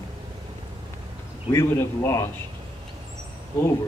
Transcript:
We would have lost over